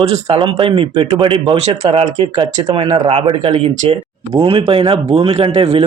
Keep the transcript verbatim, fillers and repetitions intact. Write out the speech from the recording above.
రోజు స్థలంపై మీ పెట్టుబడి భవిష్యత్ తరాలకి ఖచ్చితమైన రాబడి కలిగించే భూమిపైన భూమి కంటే విలువ.